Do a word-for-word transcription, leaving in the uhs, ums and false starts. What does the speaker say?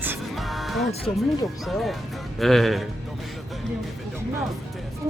아, 진짜 없는 게 없어요. 예. 보시면.